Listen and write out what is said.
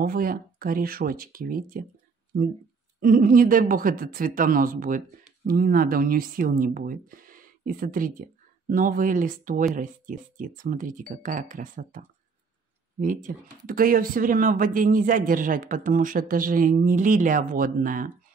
Новые корешочки, видите? Не дай бог это цветонос будет. Не надо, у нее сил не будет. И смотрите, новые листочки растет. Смотрите, какая красота. Видите? Только ее все время в воде нельзя держать, потому что это же не лилия водная.